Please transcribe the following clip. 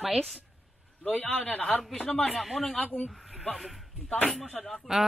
Mais? Loy na harvest naman ya mo nang akong tamo mo sa ako.